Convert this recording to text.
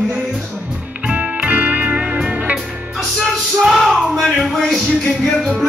I said so many ways you can get the blues.